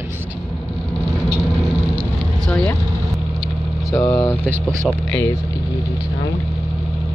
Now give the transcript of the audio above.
So yeah. So this bus stop is Ewden Town.